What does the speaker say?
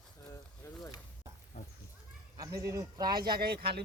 আপনার এরকম প্রায় জায়গায় খালি।